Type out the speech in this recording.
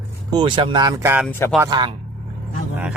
ผู้ชำนาญการเฉพาะทาง ครับผม